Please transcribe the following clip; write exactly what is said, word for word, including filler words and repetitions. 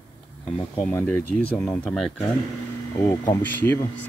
É uma Commander diesel, não tá marcando o combustível.